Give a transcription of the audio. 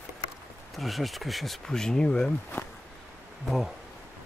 Troszeczkę się spóźniłem, bo